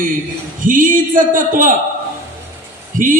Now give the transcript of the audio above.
हीच तत्व ही.